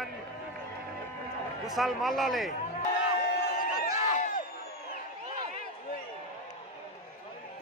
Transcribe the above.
कुशल मल्लले।